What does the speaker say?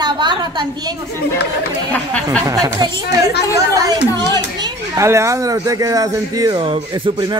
La barra también, o sea, no puedo creerlo. O sea, estoy feliz, estoy orgullosa de mí misma. Alejandra, ¿usted qué ha sentido? Es su primer